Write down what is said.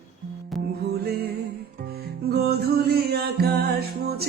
ভুলে গোধূলি আকাশ মুছে।